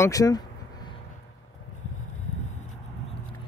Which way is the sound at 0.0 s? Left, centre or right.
Centre.